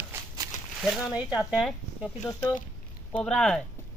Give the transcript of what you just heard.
छेड़ना नहीं चाहते हैं क्योंकि दोस्तों कोबरा है।